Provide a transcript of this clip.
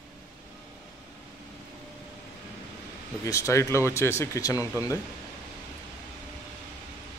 మీకు ఈ స్ట్రైట్లో వచ్చేసి కిచెన్ ఉంటుంది.